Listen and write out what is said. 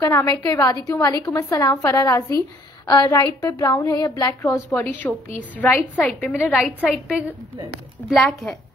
का नाम ऐड करवा देती हूँ। वालेकुम अस्सलाम फरा राजी। राइट पे ब्राउन है या black cross body show please. Right side पे, मेरे राइट साइड पे ब्लैक है।